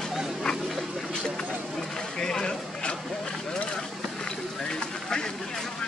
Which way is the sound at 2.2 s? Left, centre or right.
Centre.